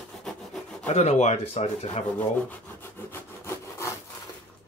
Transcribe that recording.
I don't know why I decided to have a roll.